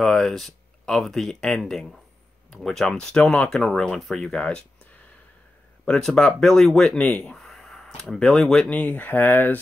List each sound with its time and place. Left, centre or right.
0.0 s speech: centre
5.9 s speech: centre
7.3 s a sound: centre
8.6 s speech: left